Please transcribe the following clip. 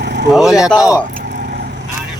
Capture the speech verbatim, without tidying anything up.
ઓહો, લેતા આવો. હા.